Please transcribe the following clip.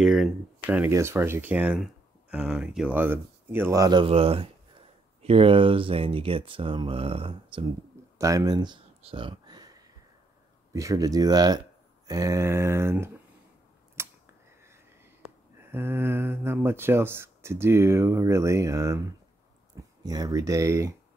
Here and trying to get as far as you can. You get a lot of heroes, and you get some diamonds. So be sure to do that. And not much else to do really. You know, every day.